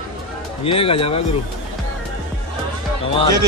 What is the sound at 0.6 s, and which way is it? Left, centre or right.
Speech, centre.